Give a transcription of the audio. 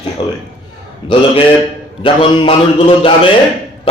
হবে। দোজখে যখন মানুষগুলো যাবে।